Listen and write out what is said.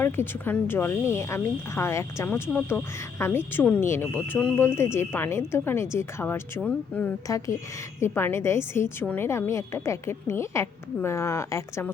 কিছুক্ষণ জল নিয়ে আমি এক চামচ মতো আমি চুন নিয়ে নেব। চুন বলতে যে পানের দোকানে যে খাওয়ার চুন থাকে, যে পানে দেয়, সেই চুনের আমি একটা প্যাকেট নিয়ে এক চামচ।